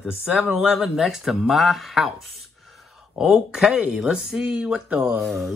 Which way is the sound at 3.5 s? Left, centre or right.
Centre.